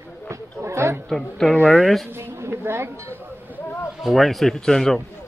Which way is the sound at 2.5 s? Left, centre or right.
Right.